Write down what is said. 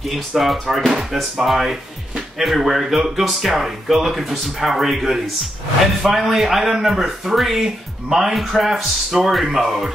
GameStop, Target, Best Buy, everywhere. Go scouting. Go looking for some POWRi goodies. And finally, item number 3, Minecraft Story Mode.